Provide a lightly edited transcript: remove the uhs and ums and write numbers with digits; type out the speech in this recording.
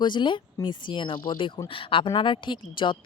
গজলে মিশিয়ে নেব। দেখুন, আপনারা ঠিক যত।